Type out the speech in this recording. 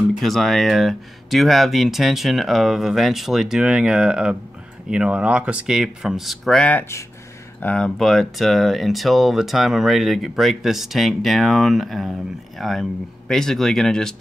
Because I do have the intention of eventually doing a you know, an aquascape from scratch. But until the time I'm ready to break this tank down, I'm basically going to just